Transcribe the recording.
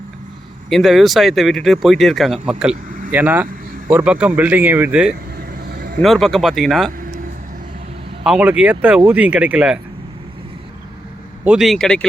இந்த விவசாயத்தை விட்டுட்டு போயிட்டே இருக்காங்க மக்கள். ஏன்னா ஒரு பக்கம் பில்டிங்கை விடுது, இன்னொரு பக்கம் பார்த்திங்கன்னா அவங்களுக்கு ஏற்ற ஊதியம் கிடைக்கல. ஊதியம் கிடைக்கல.